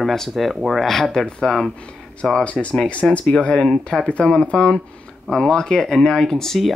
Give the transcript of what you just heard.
Mess with it or add their thumb. So obviously this makes sense. But you go ahead and tap your thumb on the phone, unlock it, and now you can see